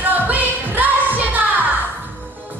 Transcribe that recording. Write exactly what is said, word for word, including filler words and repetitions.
Роби краще нас!